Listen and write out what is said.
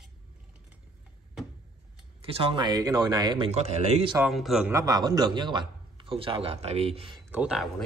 Cái son này, cái nồi này mình có thể lấy cái son thường lắp vào vẫn được nhé các bạn, không sao cả, tại vì cấu tạo của nó.